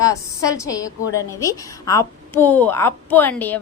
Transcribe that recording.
అస్సలు చేయకూడనిది అప్పు. అప్పు అండి.